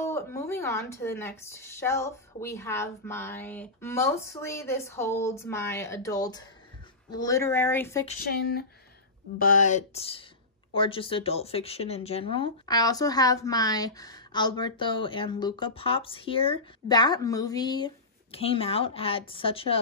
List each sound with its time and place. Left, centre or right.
0.0 s a woman's voice: centre
8.2 s speech: left